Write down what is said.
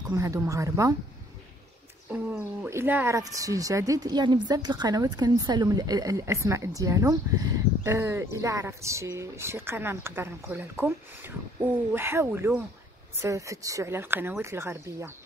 هادو مغاربة. وإلى عرفت شي جديد، يعني بزاف القنوات كنسالهم الأسماء ديالهم. إلى عرفت شي قناة نقدر نقولها لكم. وحاولوا تفتشوا على القنوات الغربية.